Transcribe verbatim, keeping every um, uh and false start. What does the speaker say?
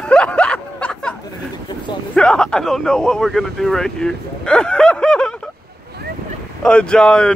I don't know what we're gonna do right here. Uh, John.